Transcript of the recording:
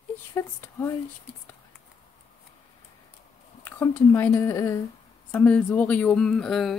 Ich find's toll, ich find's toll. Kommt in meine Sammelsurium.